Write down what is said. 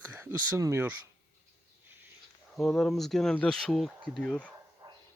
Isınmıyor. Havalarımız genelde soğuk gidiyor.